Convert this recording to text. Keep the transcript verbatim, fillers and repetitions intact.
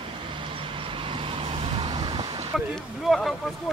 В легком подходе.